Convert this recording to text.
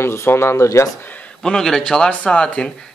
Sonlandıracağız. Buna göre çalar saatin.